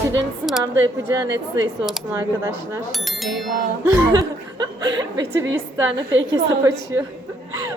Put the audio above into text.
Betül'ün sınavda yapacağı net sayısı olsun arkadaşlar. Eyvah. Betül 100 tane fake hesap açıyor.